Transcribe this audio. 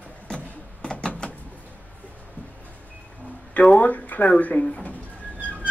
Doors closing.